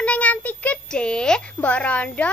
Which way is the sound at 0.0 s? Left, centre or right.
Centre.